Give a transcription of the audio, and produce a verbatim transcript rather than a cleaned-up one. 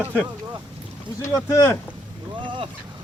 부실 같아.